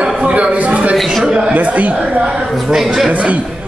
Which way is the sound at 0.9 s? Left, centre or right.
Centre.